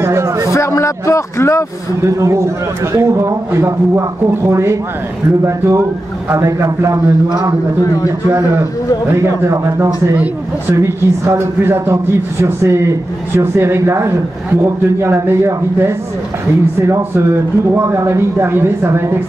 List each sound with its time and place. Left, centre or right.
0.0 s a sound: right
0.5 s speech: left
2.0 s a man's voice: right
8.3 s a man's voice: right